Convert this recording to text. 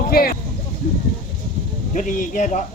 จุดอีกแค่เนาะ